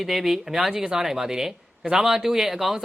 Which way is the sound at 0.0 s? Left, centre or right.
Centre.